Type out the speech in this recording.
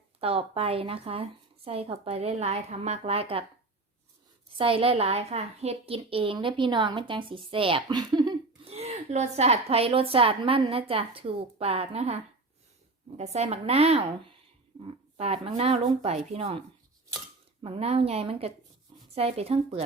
ต่อไปนะคะ ใส่เข้าไปหลายๆทำมากหลายกับ ใส่หลายๆค่ะเฮ็ดกินเองเด้อพี่น้องมันจังสิแซ่บ รสชาติไผรสชาติมันนะจ๊ะถูกปากนะคะ ก็ใส่หมักนาว ปาดมักนาวลงไปพี่น้อง หมักนาวใหญ่มันก็ ใส่ไปทั้งเปลือก